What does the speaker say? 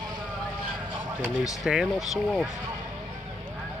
Een nieuw stijl of zo? Of?